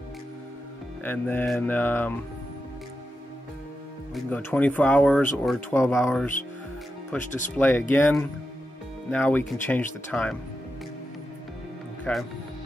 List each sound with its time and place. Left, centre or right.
1.0 s speech: centre
4.1 s speech: centre
7.2 s speech: left
7.5 s speech: centre
12.0 s speech: centre